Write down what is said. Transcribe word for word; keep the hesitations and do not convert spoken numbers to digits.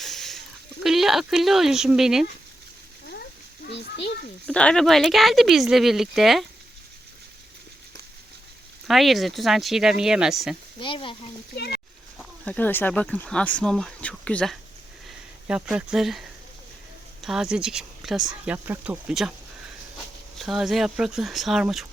Akıllı akıllı oğluşum benim. Biz değil miyiz? Bu da arabayla geldi bizle birlikte. Hayır Zühtü, sen çiğdem yiyemezsin. Ver ver hani. Arkadaşlar bakın asmama çok güzel. Yaprakları tazecik, biraz yaprak toplayacağım. Taze yapraklı sarma çok.